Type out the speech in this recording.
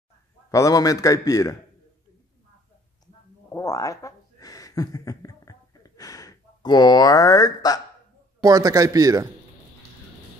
Fala momento caipira. Corta. Corta. Porta caipira.